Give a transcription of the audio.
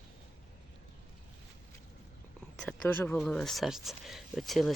Це теж волове серце. Оці.